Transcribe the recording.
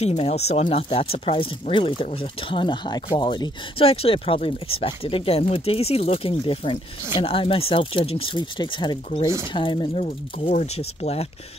Females, so I'm not that surprised. And really, there was a ton of high quality. So actually, I probably expected, again, with Daisy looking different, and I myself judging sweepstakes had a great time, and there were gorgeous black.